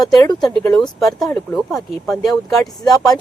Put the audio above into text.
22 ತಂಡಗಳು ಸ್ಪರ್ಧಾಳುಗಳು ಭಾಗಿ. ಪಂದ್ಯ ಉದ್ಘಾಟಿಸಿದ.